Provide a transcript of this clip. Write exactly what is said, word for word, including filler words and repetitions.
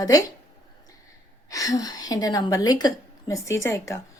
എൻ്റെ നമ്പറിലേക്ക് മെസ്സേജ് അയക്കാം.